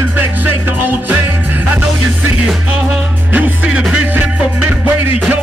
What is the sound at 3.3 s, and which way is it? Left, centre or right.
Music, centre.